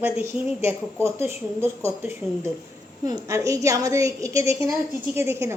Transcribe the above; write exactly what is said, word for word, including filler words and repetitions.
একবার দেখিয়ে নি, দেখো কত সুন্দর, কত সুন্দর। হুম, আর এই যে আমাদের একে দেখে নাও, চিচিকে দেখে নাও।